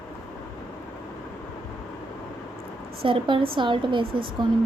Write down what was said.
సరిపడ సాల్ట్ వేసేసుకొని.